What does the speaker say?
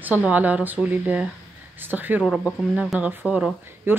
صلوا على رسول الله، استغفروا ربكم إنه غفارا.